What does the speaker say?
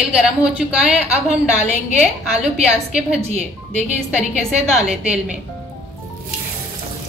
तेल गरम हो चुका है। अब हम डालेंगे आलू प्याज के भजिए। देखिए इस तरीके से डालें तेल में।